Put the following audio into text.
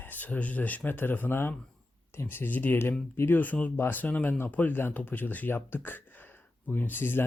Sözleşme tarafına temsilci diyelim. Biliyorsunuz Barcelona ve Napoli'den top açılışı yaptık. Bugün sizlerle.